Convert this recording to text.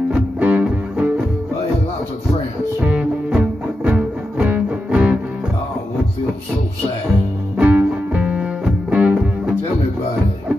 Well, he had lots of friends. Oh, won't feel so sad. Tell me about it.